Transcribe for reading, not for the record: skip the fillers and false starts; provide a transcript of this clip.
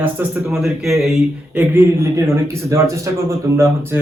আস্তে আস্তে তোমাদেরকে এই এগ্রি রিলেটেড অনেক কিছু দেওয়ার চেষ্টা করবো। তোমরা হচ্ছে।